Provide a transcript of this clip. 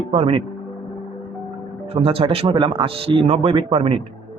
Per minute. সন্ধ্যা 6টার সময় পেলাম 80-90 bit per minute.